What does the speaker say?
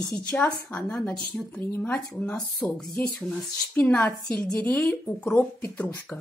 И сейчас она начнет принимать у нас сок. Здесь у нас шпинат, сельдерей, укроп, петрушка.